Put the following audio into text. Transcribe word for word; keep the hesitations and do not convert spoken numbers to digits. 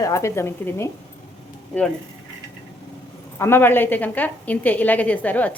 ఆపేద్దాం ఇంక దీన్ని. ఇదిగోండి, అమ్మ వాళ్ళు అయితే కనుక ఇంతే ఇలాగే చేస్తారు.